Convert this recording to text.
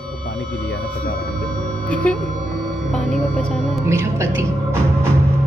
पानी पी लिया ना, पचा रहा है। पानी को पचाना है। मेरा पति।